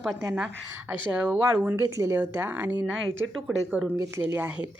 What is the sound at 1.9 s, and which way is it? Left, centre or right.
Speech, right.